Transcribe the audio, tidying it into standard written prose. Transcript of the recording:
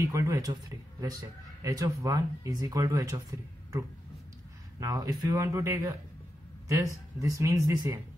Equal to h of 3. Let's check. H of 1 is equal to h of 3. True. Now if you want to take this, this means the same.